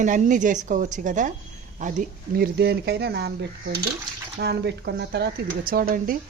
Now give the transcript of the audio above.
అన్నీ చేసుకోవచ్చు కదా. అది మీరు దేనికైనా నానబెట్టుకోండి. నానబెట్టుకున్న తర్వాత ఇదిగో చూడండి.